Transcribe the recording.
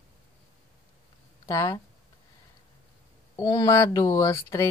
Tá? Uma, duas, três.